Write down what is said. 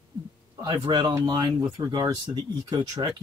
I've read online with regards to the EcoTrek.